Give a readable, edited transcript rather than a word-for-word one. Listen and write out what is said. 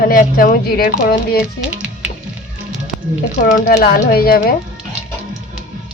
এখানে 1 চামচ জিরের ফোড়ন দিয়েছি, এই ফোড়নটা লাল হয়ে যাবে।